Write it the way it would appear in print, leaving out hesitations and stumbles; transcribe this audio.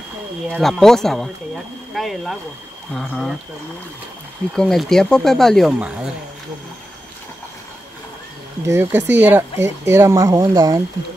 La poza, va. Porque ya cae el agua. Ajá. Y con el tiempo pues valió madre. Yo digo que sí, era más honda antes.